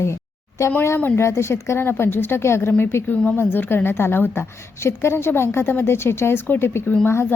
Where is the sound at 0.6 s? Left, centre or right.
Left.